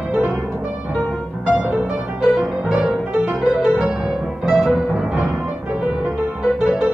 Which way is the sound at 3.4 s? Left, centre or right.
Centre.